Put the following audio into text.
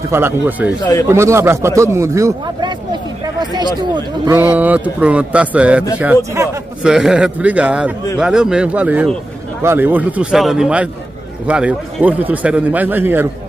De falar com vocês. Eu mando um abraço para todo mundo, viu? Um abraço, meu filho, para vocês tudo. Pronto, pronto, tá certo. Certo, obrigado. Valeu mesmo, valeu. Valeu. Hoje não trouxeram animais. Valeu. Hoje não trouxeram animais, mas vieram.